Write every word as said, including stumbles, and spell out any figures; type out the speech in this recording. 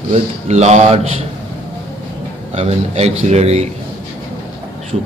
With large, I mean, axillary.